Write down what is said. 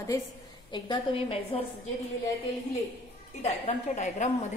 मध्येच एकदा तुम्ही मेजर्स जे दिलेले आहे ते लिहिले की डायग्रामच्या डायग्राममध्ये.